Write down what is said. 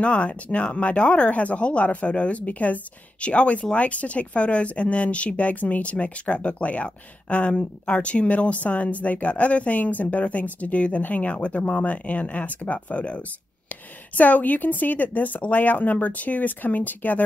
Not. Now, my daughter has a whole lot of photos because she always likes to take photos, and then she begs me to make a scrapbook layout. Our two middle sons, they've got other things and better things to do than hang out with their mama and ask about photos. So you can see that this layout number 2 is coming together.